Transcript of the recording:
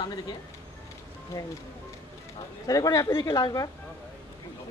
सामने देखिए। सर एक बार यहाँ पे देखिए लास्ट बार।